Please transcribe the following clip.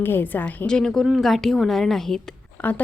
घ्यायचं आहे, जेणेकरून गाठी होणार नाहीत. आता.